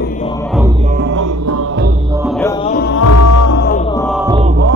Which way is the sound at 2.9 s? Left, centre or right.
Left.